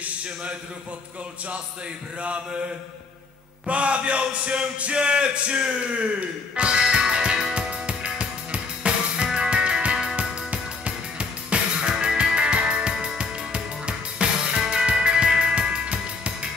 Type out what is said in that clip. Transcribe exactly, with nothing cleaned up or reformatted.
Metrów od kolczastej bramy bawią się dzieci!